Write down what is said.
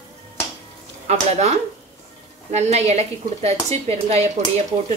அவ்வளோதான், நல்லா இலக்கி கொடுத்தாச்சு. பெருங்காய பொடியை போட்டு.